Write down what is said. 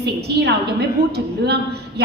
สิ่งที่เรายังไม่พูดถึงเรื่อง